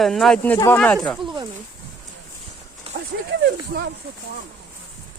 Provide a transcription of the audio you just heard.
Навіть не 2 метри. З половиною. А звідки він знав, що там?